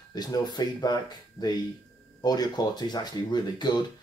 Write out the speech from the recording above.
There's no feedback. The audio quality is actually really good.